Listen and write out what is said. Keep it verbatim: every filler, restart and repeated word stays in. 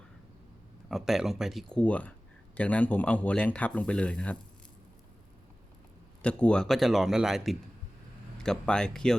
เอาแตะลงไปที่ขั้ว จากนั้นผมเอาหัวแรงทับลงไปเลยนะครับ ตะกั่วก็จะหลอมละลายติด กับปลายเขี้ยว